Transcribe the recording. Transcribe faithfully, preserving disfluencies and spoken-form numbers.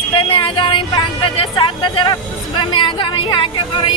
सुबह में आ जा रही पाँच बजे, सात बजे रात को सुबह में आ जा रही, आके बोल रही।